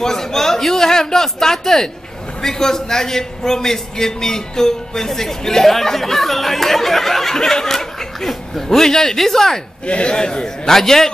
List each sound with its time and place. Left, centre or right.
0.0 s a man's voice: centre
9.8 s a man's voice: left